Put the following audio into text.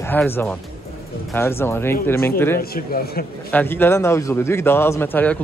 Her zaman. Her zaman renkleri menkleri erkeklerden daha ucuz oluyor. Diyor ki daha az materyal.